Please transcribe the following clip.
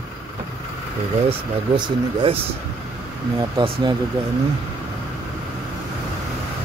Oke guys, bagus ini guys. Ini atasnya juga ini.